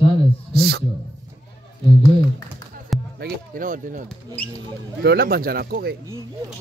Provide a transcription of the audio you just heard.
Gonzales, first throw. No good. Lagi, tinuod, tinuod. Pero laban dyan ako kay.